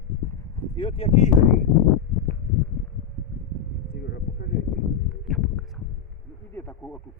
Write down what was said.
І от який ґрунт. Сережа, покажи, який ґрунт. Я показав. Ну, іди таку отут.